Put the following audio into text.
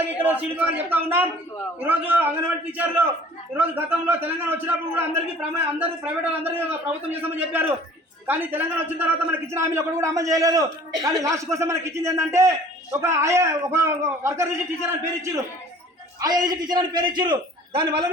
ఇక్కడ సిడిపి గారు చెప్తా ఉన్నాం. ఈరోజు అంగన్వాడీ టీచర్లు ఈరోజు గతంలో తెలంగాణ వచ్చినప్పుడు కూడా అందరికీ ప్రైవేట్ వాళ్ళందరికీ ప్రభుత్వం చేస్తామని చెప్పారు. కానీ తెలంగాణ వచ్చిన తర్వాత మనకి ఇచ్చిన హామీలు ఒకటి కూడా అమలు చేయలేదు. కానీ లాస్ట్ కోసం మనకి ఇచ్చింది ఏంటంటే ఒక వర్కర్ నుంచి టీచర్ అని పేరు ఇచ్చారు, ఆయా నుంచి టీచర్ అని పేరు ఇచ్చారు. దానివల్ల.